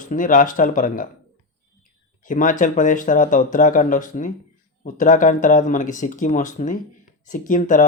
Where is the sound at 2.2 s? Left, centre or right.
Left.